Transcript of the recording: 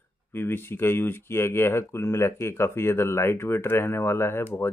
PVC का use किया गया है। कुल मिला के काफ़ी ज़्यादा लाइट वेट रहने वाला है, बहुत।